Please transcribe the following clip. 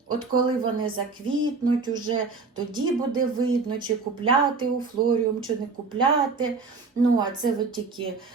От коли вони заквітнуть уже, тоді буде видно, чи купляти у Флоріум, чи не купляти. Ну, а це ви тільки.